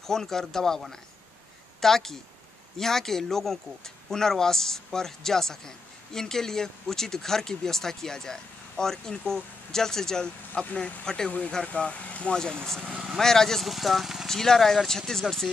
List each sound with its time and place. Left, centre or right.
0.0 s speech: centre
14.3 s speech: centre